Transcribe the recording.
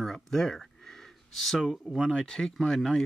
Up there. So when I take my knife